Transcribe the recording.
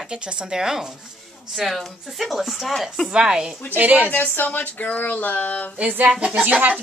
Get dressed on their own. So it's a symbol of status. Right. Which is why there's so much girl love. Exactly, because you have to.